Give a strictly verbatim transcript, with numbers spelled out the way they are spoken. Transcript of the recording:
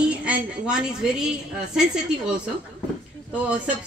And one is very uh, sensitive also. तो सब।